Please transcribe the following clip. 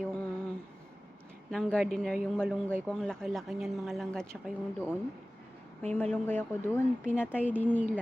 Yung ng gardener yung malunggay ko. Ang laki-laki niyan, mga langga, tsaka yung doon. May malunggay ako doon. Pinatay din nila.